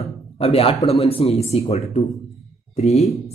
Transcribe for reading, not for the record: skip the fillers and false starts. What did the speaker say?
அப்படி ஆட் பண்ணும்போது is equal to 2 3.